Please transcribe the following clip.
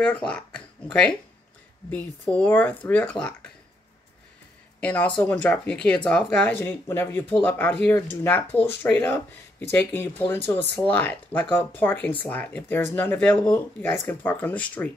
O'clock, okay? Before 3 o'clock. And also when dropping your kids off, guys, you need, whenever you pull up out here, do not pull straight up. You take and you pull into a slot, like a parking slot. If there's none available, you guys can park on the street.